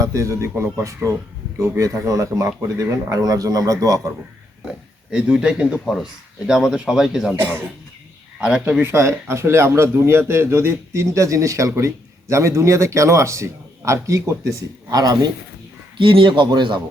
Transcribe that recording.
তাতে যদি কোনো কষ্ট কেউ পেয়ে থাকেন ওনাকে মাফ করে দেবেন, আর ওনার জন্য আমরা দোয়া করব। এই দুইটাই কিন্তু ফরজ, এটা আমাদের সবাইকে জানতে হবে। আর একটা বিষয়, আসলে আমরা দুনিয়াতে যদি তিনটা জিনিস খেয়াল করি যে আমি দুনিয়াতে কেন আসছি, আর কি করতেছি, আর আমি কি নিয়ে কবরে যাব।